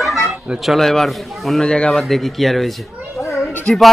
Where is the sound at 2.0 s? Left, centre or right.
Centre.